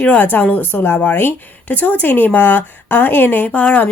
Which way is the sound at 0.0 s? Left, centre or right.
Centre.